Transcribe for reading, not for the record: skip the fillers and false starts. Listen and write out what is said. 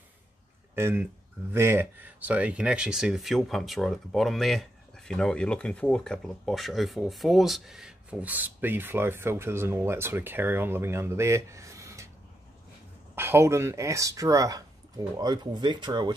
In there. So you can actually see the fuel pumps right at the bottom there, if you know what you're looking for. A couple of Bosch 044s, full Speedflow filters and all that sort of carry on living under there. Holden Astra or Opel Vectra,